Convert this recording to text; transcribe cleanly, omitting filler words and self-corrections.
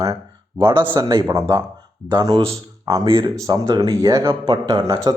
வட சென்னை படம் தான். தனுஷ், அமீர், சமுத்திரகனி ஏகப்பட்ட.